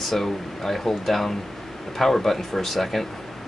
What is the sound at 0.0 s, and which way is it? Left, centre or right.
Speech, centre.